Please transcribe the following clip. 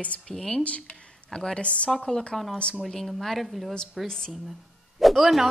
Recipiente. Agora é só colocar o nosso molhinho maravilhoso por cima. O